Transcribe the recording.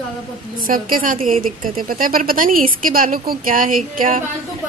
सबके साथ यही दिक्कत है पता है, पर पता नहीं इसके बालों को क्या है क्या।